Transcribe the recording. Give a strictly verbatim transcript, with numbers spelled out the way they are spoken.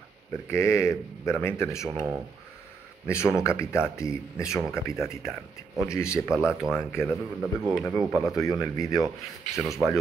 Perché veramente ne sono, ne sono capitati, ne sono capitati tanti. Oggi si è parlato anche, ne avevo, ne avevo parlato io nel video, se non sbaglio,